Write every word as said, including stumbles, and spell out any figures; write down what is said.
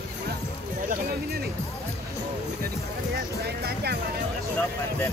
Stop and then.